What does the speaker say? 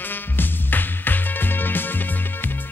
(no speech)